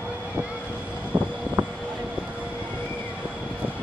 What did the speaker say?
(no speech)